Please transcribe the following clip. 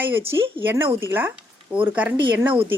வச்சு எண்ணெய் ஊற்றிக்கலாம். ஒரு கரண்டி எண்ணெய் ஊற்றி.